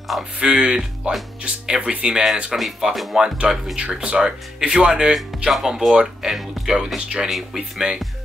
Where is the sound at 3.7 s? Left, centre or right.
Right.